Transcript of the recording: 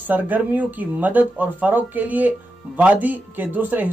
सरगर्मियों की मदद और फ़रोग़ के लिए वादी के दूसरे।